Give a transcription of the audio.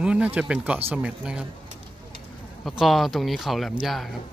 นู้นน่าจะเป็นเกาะเสม็ดนะครับ แล้วก็ตรงนี้เขาแหลมย่าครับ